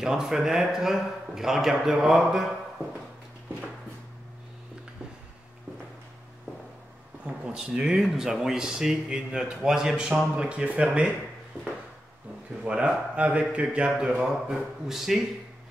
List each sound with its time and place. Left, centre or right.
0.0 s speech: centre
7.2 s speech: centre
12.6 s speech: centre